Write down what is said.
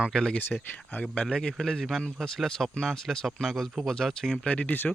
ডাঙৰকৈ লাগিছে। আৰু বেলেগ এইফালে যিমানবোৰ আছিলে, স্বপ্না আছিলে, স্বপ্না গছবোৰ বজাৰত ছিঙি পেলাই দি দিছোঁ।